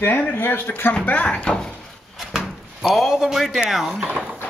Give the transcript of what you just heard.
Then it has to come back all the way down.